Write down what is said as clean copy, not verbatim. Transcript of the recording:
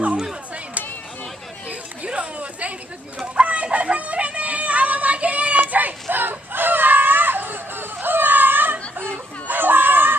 You don't know what I'm saying because you don't. Hey, look at me! I'm a monkey in a tree. Ooh, ooh, ah, ooh, ooh, ooh, ah, ooh, ooh, ah.